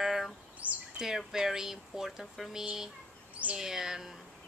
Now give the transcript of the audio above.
They're very important for me, and